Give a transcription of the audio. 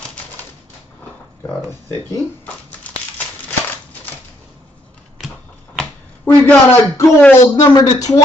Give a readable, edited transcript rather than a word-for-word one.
Got a thickie. We've got a gold number to